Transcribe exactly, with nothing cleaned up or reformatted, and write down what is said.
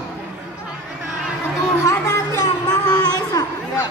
Ketuhanan Yang Maha Esa.